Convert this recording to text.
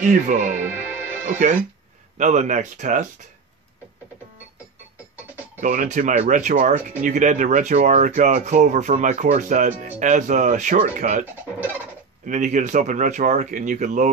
Evo. Okay, now the next test. Going into my RetroArch, and you could add the RetroArch Clover for my Coreset as a shortcut. And then you could just open RetroArch and you could load